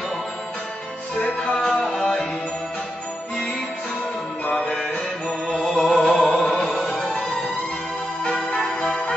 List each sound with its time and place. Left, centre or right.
1.2 s music: centre
5.5 s music: centre
8.8 s music: centre